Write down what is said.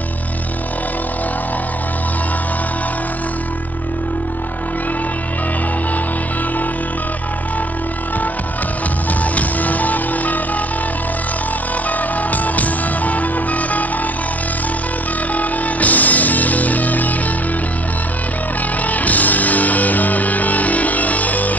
(no speech)